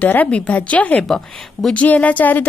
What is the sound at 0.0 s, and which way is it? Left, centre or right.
A woman's voice, left.